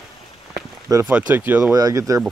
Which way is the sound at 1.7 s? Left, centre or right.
Right.